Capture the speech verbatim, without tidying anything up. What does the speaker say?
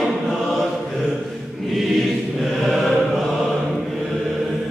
Nicht mehr lange.